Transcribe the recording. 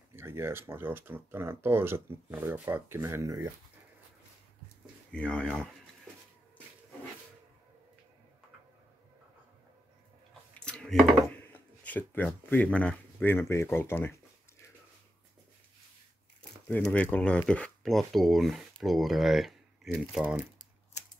Ihan jees, mä olisin ostanut tänään toiset, mutta ne oli jo kaikki mennyt. Ja. Joo. Sitten vielä viimeinen viime viikolta, niin viime viikolla löytyi Platoon Blu-ray hintaan.